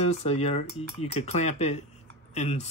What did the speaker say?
So you could clamp it in.